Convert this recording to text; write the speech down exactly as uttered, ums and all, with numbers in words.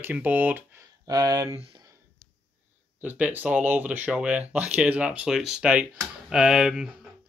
Board. Um, there's bits all over the show here. Like, it is an absolute state. Um,